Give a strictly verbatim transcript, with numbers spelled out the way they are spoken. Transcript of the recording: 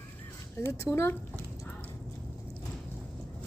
Is it tuna?